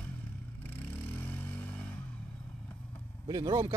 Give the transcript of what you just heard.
Блин, Ромка.